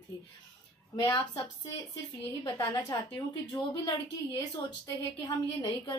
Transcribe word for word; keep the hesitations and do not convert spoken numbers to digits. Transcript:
थी। मैं आप सबसे सिर्फ यही बताना चाहती हूँ कि जो भी लड़की ये सोचते हैं कि हम ये नहीं कर।